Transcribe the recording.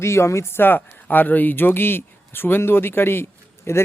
অমিত শাহ আর ওই যোগী, শুভেন্দু অধিকারী, এদের।